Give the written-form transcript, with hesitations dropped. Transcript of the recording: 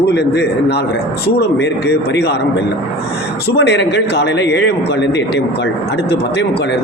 3லேருந்து 4:30. சூலம் மேற்கு, பரிகாரம் வெள்ளம். சுப நேரங்கள் காலையில் 7:45லேருந்து 8:45, அடுத்து 10:45லேருந்து.